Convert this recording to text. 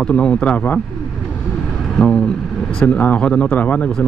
Não travar, não, a roda não travar, né? Você